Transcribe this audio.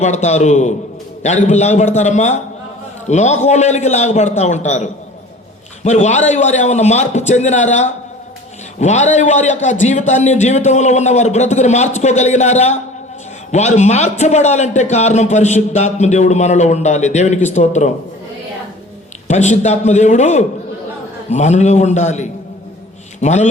పడతారు. ఎక్కడికి లాగబడతారమ్మా? లోకంలోనికి లాగబడతా ఉంటారు. మరి వారై వారు ఏమన్నా మార్పు చెందినారా? వారై వారి యొక్క జీవితాన్ని, జీవితంలో ఉన్న వారి బ్రతుకుని మార్చుకోగలిగినారా? వారు మార్చబడాలంటే కారణం పరిశుద్ధాత్మ దేవుడు మనలో ఉండాలి. దేవునికి స్తోత్రం. పరిశుద్ధాత్మ దేవుడు మనలో ఉండాలి. మనలో.